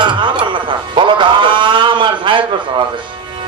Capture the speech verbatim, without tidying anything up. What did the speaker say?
আমার না স্যার। বলো কার? আমার সাহেব বছর আদেশ।